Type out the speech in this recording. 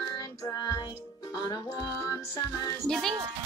Bright on a warm summer's Do you think